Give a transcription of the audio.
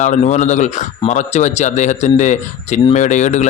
ന്യൂനതകൾ മറച്ചു വെച്ച് അദ്ദേഹത്തിന്റെ തിന്മയുടെ ഏടുകൾ.